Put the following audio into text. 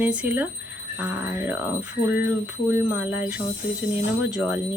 ছিল। আর ফুল ফুল মালা এই সমস্ত কিছু নিয়ে নেবো, জল নিয়ে।